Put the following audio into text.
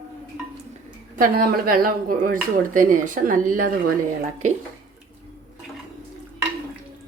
കാരണം നമ്മൾ വെള്ളം ഒഴിച്ച് കൊടുത്തതിന് ശേഷം നല്ലതുപോലെ ഇളക്കി.